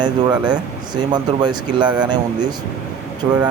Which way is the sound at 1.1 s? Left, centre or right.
Centre.